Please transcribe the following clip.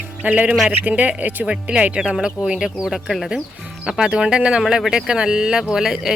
നല്ലൊരു മരത്തിന്റെ ചുവട്ടിലായിട്ടാണ് നമ്മളെ കോഴിന്റെ കൂടൊക്കെ ഉള്ളത്. അപ്പോൾ അതുകൊണ്ട് തന്നെ നമ്മളെവിടെയൊക്കെ നല്ല പോലെ